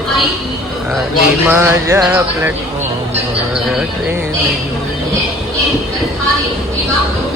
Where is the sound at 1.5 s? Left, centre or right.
Centre.